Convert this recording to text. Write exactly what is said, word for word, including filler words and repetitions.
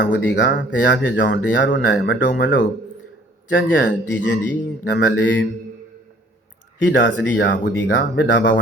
ဟူသည်ကဘုရားဖြစ်ကြောင်းတရားတို့၌မတုန်မလှုပ်ကြံ့ကြံ့တည်ခြင်းသည်။နံပါတ်လေးဟိတာစရိယာဟူသည်ကမေတ္တာဘာဝ